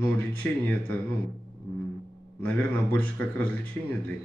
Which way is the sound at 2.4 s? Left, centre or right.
Centre.